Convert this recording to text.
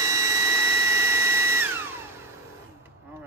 All right.